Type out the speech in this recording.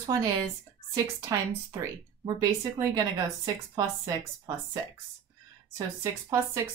One is 6 times 3. We're basically going to go 6 plus 6 plus 6. So 6 plus 6